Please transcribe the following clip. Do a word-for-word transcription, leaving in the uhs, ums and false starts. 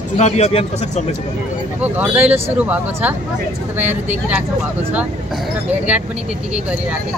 चुनावी अभियान कसरी चल्दैछ तपाईँको? अब घर दैलो सुरु भएको छ, तपाईँहरू देखिराख्नु भएको छ र भेटघाट पनि त्यतिकै गरिराखेको।